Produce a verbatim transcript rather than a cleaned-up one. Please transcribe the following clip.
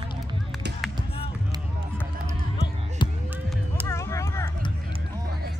Over, over, over.